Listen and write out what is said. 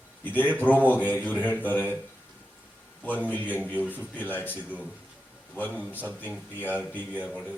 ಇದೇ ಪ್ರೋಮೋಗೆ ಇವ್ರು ಹೇಳ್ತಾರೆ 1 million view, 50 lakhs ಇದು, one something TR TVR ಮಾಡಿ.